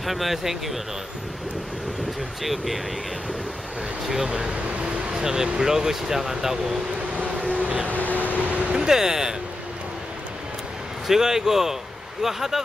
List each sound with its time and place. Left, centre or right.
0.0 s speech: centre
2.4 s speech: centre
4.1 s a sound: centre
5.2 s speech: centre
7.2 s vehicle: right
7.9 s vehicle: left
8.4 s vehicle: right
8.7 s speech: centre
11.1 s speech: centre